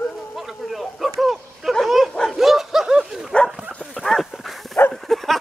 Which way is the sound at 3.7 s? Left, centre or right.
Centre.